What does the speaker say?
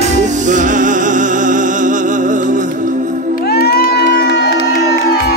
Aux femmes.